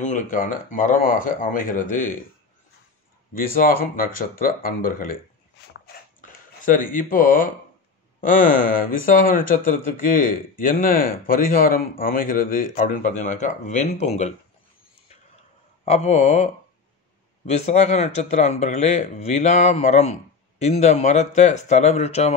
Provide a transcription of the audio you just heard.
இவங்களுக்கான மரமாக அமைகிறது விசாகம் நட்சத்திர அன்பர்களே. சரி, இப்போ விசாக நட்சத்திரத்துக்கு என்ன பரிகாரம் அமைகிறது அப்படின்னு பார்த்தீங்கன்னாக்கா வெண்பொங்கல். அப்போது விசாக நட்சத்திர அன்பர்களே, விழா மரம், இந்த மரத்தை ஸ்தல விருட்சமாக.